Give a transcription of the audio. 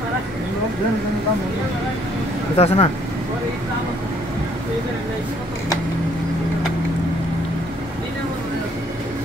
Etu ase na?